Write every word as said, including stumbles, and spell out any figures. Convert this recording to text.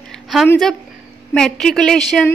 हम जब मैट्रिकुलेशन।